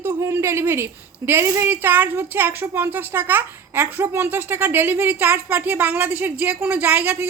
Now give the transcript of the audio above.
Home delivery. Delivery charge হচ্ছে 150 টাকা। 150 টাকা ডেলিভারি চার্জ পাঠিয়ে বাংলাদেশের যে কোনো জায়গা থেকে।